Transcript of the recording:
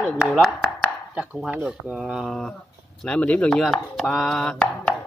Được nhiều lắm, chắc cũng khoảng được nãy mình đếm được nhiêu anh? Ba.